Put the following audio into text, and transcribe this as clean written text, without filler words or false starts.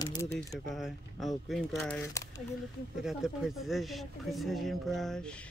Who these are by? Oh, Greenbrier. They got the precision brush.